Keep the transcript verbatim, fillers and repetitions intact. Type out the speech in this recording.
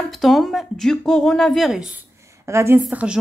Symptômes du coronavirus. غادي نستخرجوا.